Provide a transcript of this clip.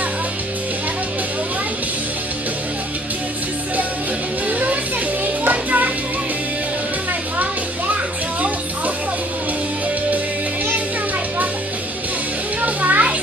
You have a little one? You know what the big ones are for? For my mom and dad. No, also and for my brother. You know why?